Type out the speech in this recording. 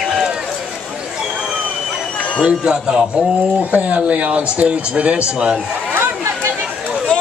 We've got the whole family on stage for this one.